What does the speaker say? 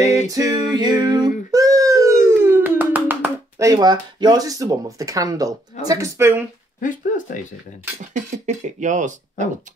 To you. Woo! There you are. Yours is the one with the candle. Oh. Take a spoon. Whose birthday is it then? Yours. Oh.